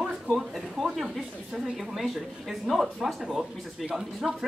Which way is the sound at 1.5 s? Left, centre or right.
Centre.